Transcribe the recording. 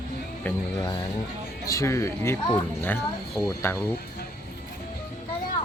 เป็นร้านชื่อญี่ปุ่นนะ โอตารุ。